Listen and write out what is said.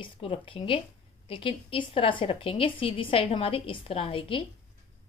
इसको रखेंगे, लेकिन इस तरह से रखेंगे, सीधी साइड हमारी इस तरह आएगी।